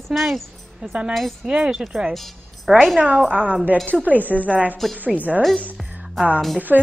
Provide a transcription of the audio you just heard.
It's nice. It's a nice, yeah, you should try it. Right now, there are two places that I've put freezers. The first